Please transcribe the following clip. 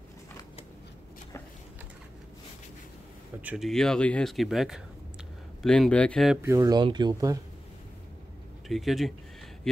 अच्छा जी, ये आ गई है इसकी back, plane back है प्योर लॉन के ऊपर, ठीक है जी। ये।